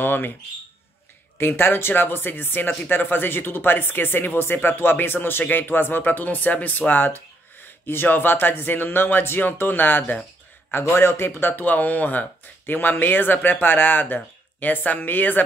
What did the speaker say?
Nome. Tentaram tirar você de cena, tentaram fazer de tudo para esquecerem você, para tua bênção não chegar em tuas mãos, para tu não ser abençoado. E Jeová está dizendo, não adiantou nada. Agora é o tempo da tua honra. Tem uma mesa preparada. E essa mesa